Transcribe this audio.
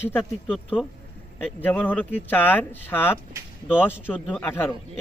কৃষিতাত্ত্বিক তথ্য যেমন হলো কি 4, 7, 10, 14, 18।